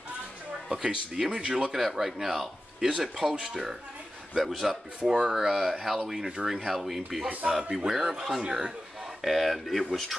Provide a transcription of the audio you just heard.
Okay, so the image you're looking at right now is a poster that was up before Halloween or during Halloween, Beware of Hunger, and it was